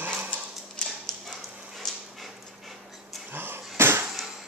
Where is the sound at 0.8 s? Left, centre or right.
Centre.